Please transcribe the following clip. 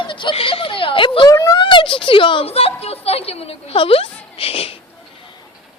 Çökelim oraya. E burnunu ne tutuyorsun? Uzat diyor sanki amına koyayım. Havuz?